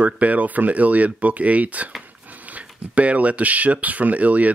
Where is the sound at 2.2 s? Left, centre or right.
Right.